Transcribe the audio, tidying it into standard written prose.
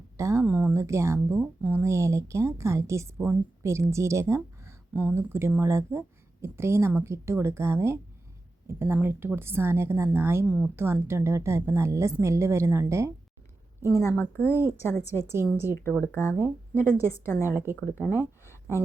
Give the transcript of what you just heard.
3 ഗ്രാമ്പു, 3 ഏലക്ക, 1/4 ടീസ്പൂൺ പെരുംജീരകം, 3 കുരുമുളക്, ഇത്രയും നമുക്ക് ഇട്ട് കൊടുക്കാവേ. ഇപ്പം നമ്മൾ ഇട്ട് കൊടുത്ത സാധനമൊക്കെ നന്നായി മൂത്ത് വന്നിട്ടുണ്ട് കേട്ടോ. ഇപ്പം നല്ല സ്മെല്ല് വരുന്നുണ്ട്. ഇനി നമുക്ക് ചതച്ച് വെച്ച് ഇഞ്ചി ഇട്ട് കൊടുക്കാവേ. എന്നിട്ട് ജസ്റ്റ് ഒന്ന് ഇളക്കി കൊടുക്കണേ. അതിന്.